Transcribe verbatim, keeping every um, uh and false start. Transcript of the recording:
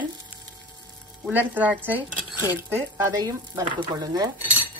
உலர் திராட்சை சேர்த்து அதையும் வறுத்துக் கொள்ளுங்க.